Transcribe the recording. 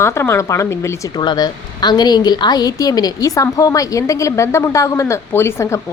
മാത്രമാണ് പണം പിൻവലിച്ചിട്ടുള്ളത്. അങ്ങനെയെങ്കിൽ ആ ATMന് ഈ സംഭവവുമായി എന്തെങ്കിലും ബന്ധമുണ്ടാകുമെന്ന് പോലീസ് സംഘം.